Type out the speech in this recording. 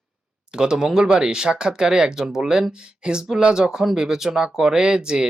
গত মঙ্গলবারই সাক্ষাৎকারে একজন বললেন, হিজবুল্লাহ যখন বিবেচনা করে যে